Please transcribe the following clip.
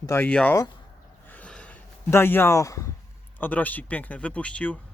Daiao. Daiao odrościk piękny wypuścił.